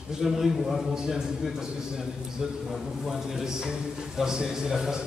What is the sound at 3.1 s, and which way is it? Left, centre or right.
A man's voice, centre.